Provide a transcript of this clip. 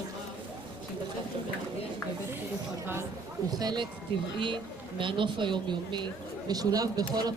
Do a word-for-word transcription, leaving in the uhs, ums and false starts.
שבית ספר מארגן בבית חינוך חמ"ל הוא חלק טבעי מהנוף היומיומי, משולב בכל.